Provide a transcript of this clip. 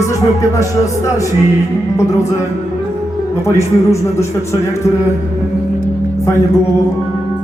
Jesteśmy 15 lat starsi i po drodze łapaliśmy różne doświadczenia, które fajnie było.